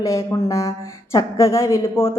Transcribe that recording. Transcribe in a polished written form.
లేకుండా చక్కగా వెళ్ళిపోతుంది.